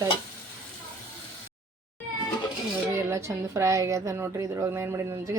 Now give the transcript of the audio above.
ನೋಡ್ರಿ, ಎಲ್ಲ ಚಂದ ಫ್ರೈ ಆಗ್ಯದ ನೋಡ್ರಿ. ಇದ್ರೊಳಗೆ ನಾನು ಏನು ಮಾಡೀನಿ ಅಂದ್ರೆ.